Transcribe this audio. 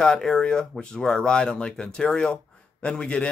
Area, which is where I ride on Lake Ontario. Then we get